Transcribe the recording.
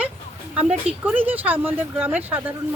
আমরা ঠিক করি যে আমাদের গ্রামের সাধারণ।